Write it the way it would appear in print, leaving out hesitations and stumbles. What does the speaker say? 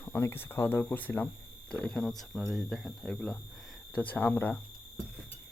অনেক কিছু খাওয়া দাওয়া করছিলাম। তো এখানে হচ্ছে আপনার এই দেখেন এগুলা, এটা হচ্ছে আমরা।